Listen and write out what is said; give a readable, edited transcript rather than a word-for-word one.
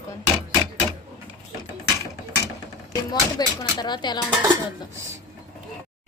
మూత పెట్టుకున్న తర్వాత ఎలా ఉందో చూద్దాం.